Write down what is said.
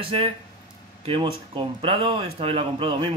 Que hemos comprado. Esta vez la ha comprado mi